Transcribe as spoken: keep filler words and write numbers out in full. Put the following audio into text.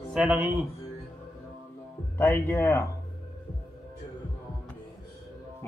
Celery. Tiger.